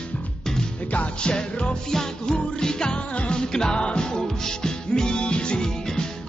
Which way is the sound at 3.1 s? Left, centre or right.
Left.